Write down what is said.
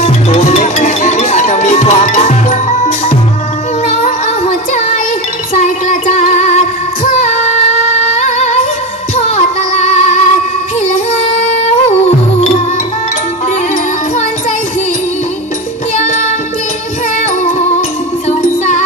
ตัวเล็กแค่นี้นี่อาจจะมีความรัก น้องเอาหัวใจ ใส่กระจาดขายทอดตลาดให้แล้ว หรือคนใจหิน ยอมกินแห้ว สงสา